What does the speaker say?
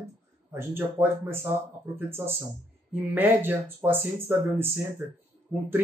A gente já pode começar a protetização. Em média, os pacientes da Bionicenter, com